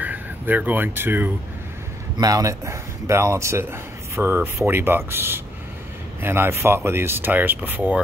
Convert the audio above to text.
They're going to mount it, balance it for 40 bucks. And I've fought with these tires before.